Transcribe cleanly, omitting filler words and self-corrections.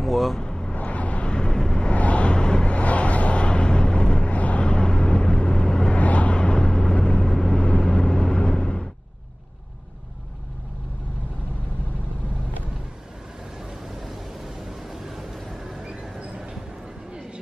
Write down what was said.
Moi.